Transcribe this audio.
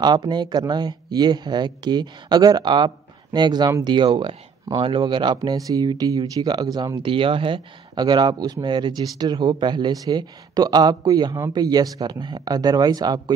आपने करना ये है कि अगर आपने एग्ज़ाम दिया हुआ है, मान लो अगर आपने CUET UG का एग्ज़ाम दिया है, अगर आप उसमें रजिस्टर हो पहले से, तो आपको यहाँ पे येस करना है, अदरवाइज़ आपको।